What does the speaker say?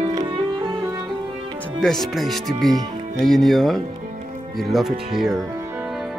It's the best place to be, Junior? You love it here.